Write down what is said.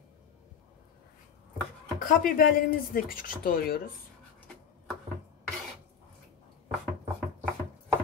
Kapya biberlerimizi de küçük küçük doğruyoruz.